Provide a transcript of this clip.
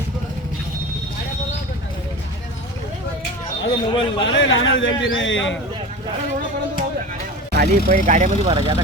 माझा मोबाईल खाली पहिले गाड्यामध्ये भरायचे आता.